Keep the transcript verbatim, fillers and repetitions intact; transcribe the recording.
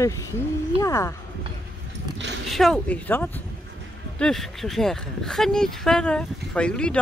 Dus ja, zo is dat. Dus ik zou zeggen, geniet verder van jullie dag.